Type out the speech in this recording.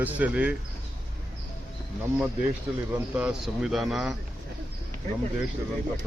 ವ್ಯವಸ್ಥೆಯಲ್ಲಿ ನಮ್ಮ ದೇಶದಲ್ಲಿರುವಂಥ ಸಂವಿಧಾನ, ನಮ್ಮ ದೇಶದಲ್ಲಿರುವಂಥ.